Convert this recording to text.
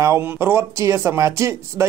មរដ្ឋជាសមាជិកស្ដី